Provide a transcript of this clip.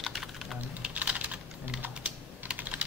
그다음에 멤버.